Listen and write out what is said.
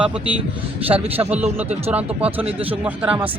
সভাপতি, সার্বিক সাফল্য উন্নতির চূড়ান্ত পথ নির্দেশক মোহতারাম।